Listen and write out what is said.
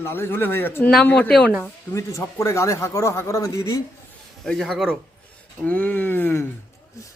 লালে ঝোলে হয়ে যাচ্ছে। না, মোটেও না। তুমি একটু ঝপ করে গালে হা করো, হা করো, আমি দিয়ে দিই। এই যে হা করো।